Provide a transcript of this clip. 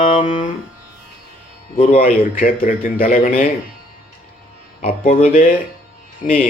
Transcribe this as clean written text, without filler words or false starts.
குருவாயூர் க்ஷேத்திரத்தின் தலைவனே, அப்பொழுதே நீ